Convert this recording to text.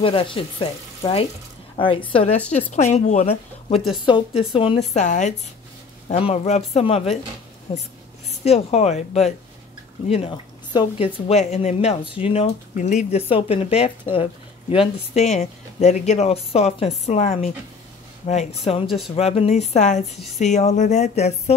What I should say, right? All right, so that's just plain water with the soap that's on the sides. I'm gonna rub some of it. It's still hard, but you know, soap gets wet and it melts, you know. You leave the soap in the bathtub, you understand that it get all soft and slimy, right? So I'm just rubbing these sides. You see all of that? That's soap.